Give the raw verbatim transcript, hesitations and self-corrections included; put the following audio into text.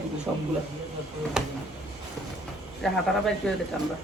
সবগুলো। এটা হাতারা বাইর করে দিতে আমরা।